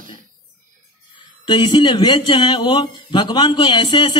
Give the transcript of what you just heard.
तो इसीलिए वेद जो है वो भगवान को ऐसे ऐसे।